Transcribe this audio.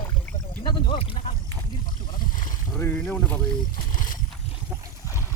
కింద కొంచెం కింద. అరే, ఈడనే ఉండే బాబాయ్.